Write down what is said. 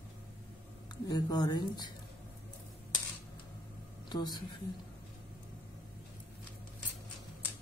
एक ऑरेंज, दो सफेद।